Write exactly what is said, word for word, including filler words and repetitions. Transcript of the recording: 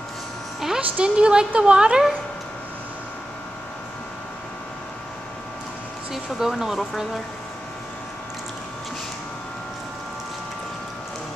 Ashton, do you like the water? See if she'll go in a little further.